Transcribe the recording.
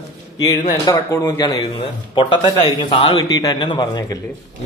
ഈ എഴുതുന്ന എന്റെ റെക്കോർഡ് നോക്കിയാണ് എഴുതുന്നത്. പൊട്ടത്തെറ്റായിരിക്കും, സാറ് വെട്ടിയിട്ട് എന്നെ ഒന്ന് പറഞ്ഞേക്കല്ലേ.